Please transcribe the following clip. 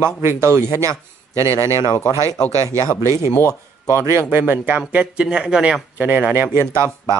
Inbox riêng tư gì hết nha. Cho nên là anh em nào có thấy ok giá hợp lý thì mua. Còn riêng bên mình cam kết chính hãng cho anh em, cho nên là anh em yên tâm bảo.